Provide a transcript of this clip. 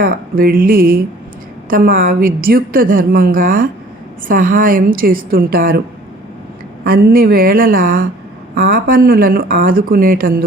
వెళ్ళి తమ విద్యుక్త ధర్మంగా సహాయం చేస్తుంటారు. అన్ని వేళలా ఆపన్నులను ఆదుకునేటందుకు.